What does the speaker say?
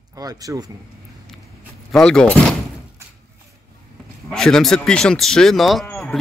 Dawaj, przyłóż mu. Wal go. 753, no.